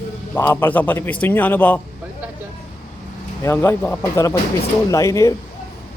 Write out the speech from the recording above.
Baka palitan pati piston niya, ano ba? Palit lahat yan. Ayan guys, baka palitan na pati piston, liner.